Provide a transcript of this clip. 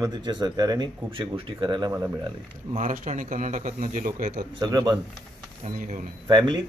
मुख्यमंत्रीच्या सहकार्याने खूपशे गोष्टी करायला मला मिळाले. महाराष्ट्र आणि कर्नाटकातनं जे लोक येतात सगळं बंद. त्यांनी येऊ नये. फॅमिली.